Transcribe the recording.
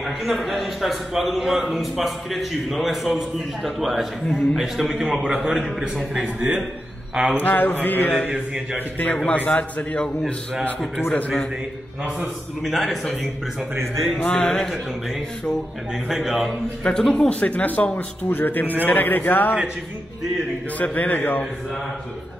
Aqui, na verdade, a gente está situado num espaço criativo, não é só o estúdio de tatuagem. A gente também tem um laboratório de impressão 3D. Eu vi, galeriazinha de arte que tem algumas artes ali, algumas esculturas, né? 3D. Nossas luminárias são de impressão 3D, em cerâmica também. Show. É bem legal. É todo um conceito, não é só um estúdio, vocês querem agregar... Um criativo inteiro. Então isso é bem legal. Exato.